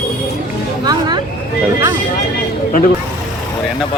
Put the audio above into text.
வாங்கண்ணா. ஒரு என்ன.